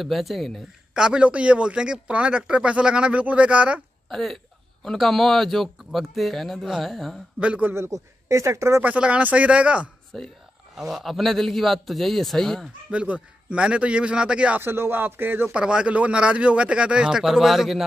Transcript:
बेचेंगे नहीं। काफी लोग तो ये बोलते हैं कि पुराने ट्रैक्टर पे पैसा लगाना बिल्कुल बेकार है। अरे उनका मोह जो वक्त कहना दुआ है। हाँ बिल्कुल बिल्कुल, इस ट्रैक्टर पे पैसा लगाना सही रहेगा? सही, अब अपने दिल की बात तो यही है, सही है। बिल्कुल। मैंने तो ये भी सुना था कि आपसे लोग, आपके जो परिवार के लोग नाराज भी हो गए थे, कहते हैं इस ट्रैक्टर को परिवार के।